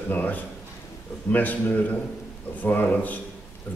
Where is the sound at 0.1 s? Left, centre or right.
Left.